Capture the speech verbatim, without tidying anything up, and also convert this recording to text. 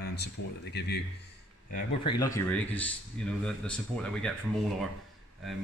And support that they give you. Uh, we're pretty lucky really, because you know the, the support that we get from all our um,